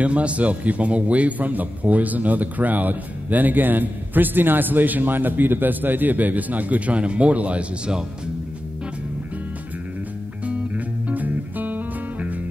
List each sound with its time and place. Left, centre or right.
0.0 s a man's voice: right
11.1 s music: right